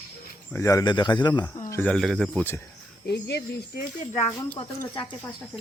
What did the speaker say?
ওই জালিটা দেখাচ্ছিলাম না, সেই জালিটা গেছে পচে। এই যে বৃষ্টি হয়েছে, ড্রাগন কতগুলো, চারটে পাঁচটা।